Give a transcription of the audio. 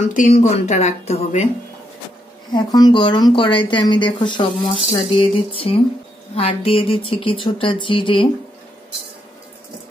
3 ঘন্টা রাখতে হবে। এখন গরম কড়াইতে আমি দেখো সব মশলা দিয়ে দিচ্ছি, আর দিয়ে দিচ্ছি কিছুটা জিরে।